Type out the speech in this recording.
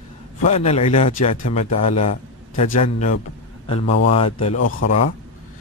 فإن العلاج يعتمد على تجنب المواد الأخرى.